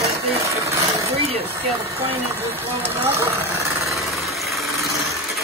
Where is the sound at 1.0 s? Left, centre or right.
Right.